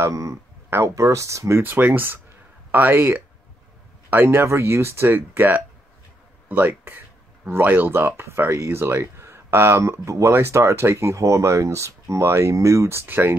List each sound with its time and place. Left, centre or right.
0.1 s speech: right
1.6 s speech: right
13.0 s speech: right